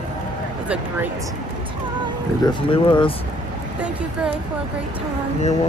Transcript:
It was a great time. It definitely was. Thank you, Greg, for a great time. You're welcome.